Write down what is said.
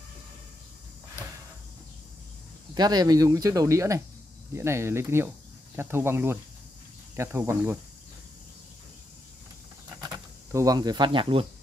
Test thì mình dùng cái chiếc đầu đĩa này, đĩa này lấy tín hiệu, test thâu băng luôn, test thâu băng luôn, thâu băng rồi phát nhạc luôn.